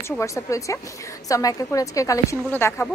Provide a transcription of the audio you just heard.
WhatsApp রয়েছে। So আমরা এক এক করে আজকে কালেকশনগুলো দেখাবো।